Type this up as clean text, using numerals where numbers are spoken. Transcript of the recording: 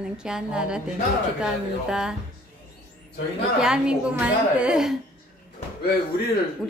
귀한 나라 되길 기도합니다. 저희 나라 대한민국 만세. 왜 우리를.